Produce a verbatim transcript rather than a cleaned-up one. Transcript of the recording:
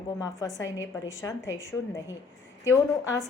રોગોમાં ફસાઈને પરેશાન થઈશું નહીં. તેઓનું આ.